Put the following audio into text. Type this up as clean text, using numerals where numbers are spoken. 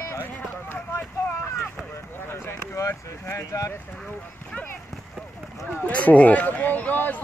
Good. Hands up. Four.